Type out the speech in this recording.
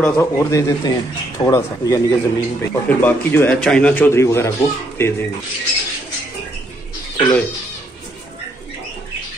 थोड़ा सा और दे देते हैं, थोड़ा सा, यानी कि ज़मीन पे, और फिर बाकी जो है चाइना चौधरी वगैरह को दे देंगे। चलो।